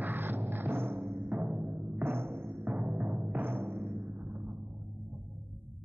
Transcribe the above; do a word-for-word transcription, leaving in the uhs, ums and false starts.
(no speech)